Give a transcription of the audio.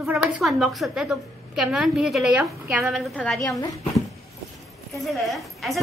तो फटाफट इसको अनबॉक्स करते हैं। तो कैमरामैन पीछे चले जाओ, कैमरामैन को थका दिया हमने। कैसे करेगा ऐसे।